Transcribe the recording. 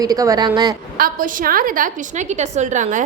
வீட்டுக்கு வராங்க. அப்போ சாரதா கிருஷ்ணா கிட்ட சொல்றாங்க,